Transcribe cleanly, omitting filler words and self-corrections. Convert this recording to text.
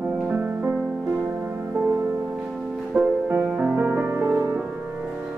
(no speech)